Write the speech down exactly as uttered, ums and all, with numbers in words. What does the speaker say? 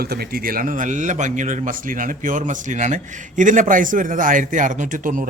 പോലത്തെ മെറ്റീരിയലാണ്. നല്ല ഭംഗിയുള്ള ഒരു മസ്ലിനാണ്, പ്യുവർ മസ്ലിനാണ്. ഇതിന്റെ പ്രൈസ് വരുന്നത് ആയിരത്തി അറുന്നൂറ്റി തൊണ്ണൂറ്.